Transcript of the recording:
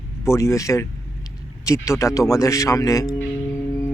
পরিবেশের চিত্রটা তোমাদের সামনে।